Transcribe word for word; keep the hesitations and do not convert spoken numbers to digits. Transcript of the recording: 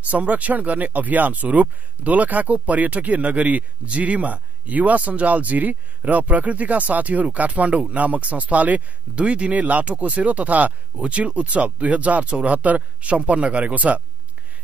संरक्षण गर्ने अभियान स्वरूप दोलखाको पर्यटकीय नगरी जिरीमा युवा सञ्जाल जिरी र प्रकृतिका साथीहरू काठमाडौँ नामक संस्थाले दुई दिने लाटो कोसेरो तथा हुचिल उत्सव दुई हजार चौरात्तर सम्पन्न गरेको छ।